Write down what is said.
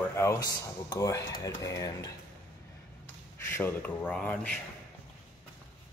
Where else, I will go ahead and show the garage.